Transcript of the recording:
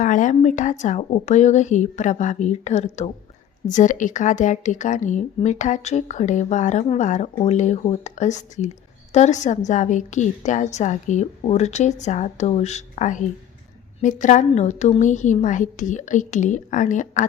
काळ्या मिठाचा उपयोगही प्रभावी ठरतो. जर एखाद्या ठिकाणी मिठाचे खडे वारंवार ओले होत असतील तर समजावे की त्या जागी ऊर्जेचा दोष आहे. मित्रांनो, तुम्ही ही माहिती ऐकली आणि.